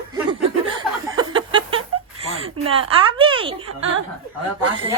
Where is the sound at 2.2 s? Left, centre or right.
Centre.